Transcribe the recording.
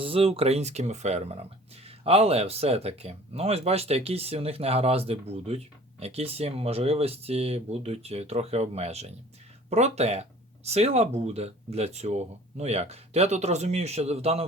З українськими фермерами. Але все-таки, ну ось бачите, якісь у них негаразди будуть, якісь їм можливості будуть трохи обмежені. Проте сила буде для цього. Ну як? То я тут розумію, що в даному